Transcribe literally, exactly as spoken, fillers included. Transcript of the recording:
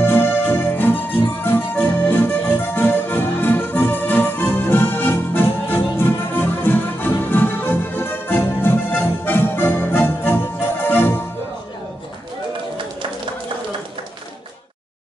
(no speech)